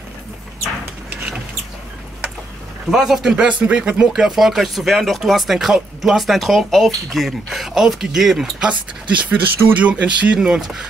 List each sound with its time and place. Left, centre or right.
2.9 s speech: centre
3.3 s speech: centre
4.1 s speech: centre
9.2 s speech: right
10.3 s speech: centre